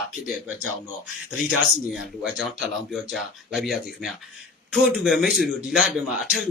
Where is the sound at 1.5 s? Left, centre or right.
Centre.